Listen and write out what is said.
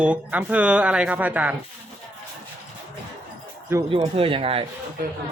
อำเภออะไรครับอาจารย์ อยู่อำเภอยังไง